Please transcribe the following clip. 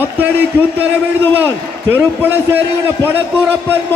പത്തടിക്ക് ഉത്തരമെഴുതുവാൻ ചെർപ്പുളശ്ശേരിയുടെ പടക്കുറപ്പൻ.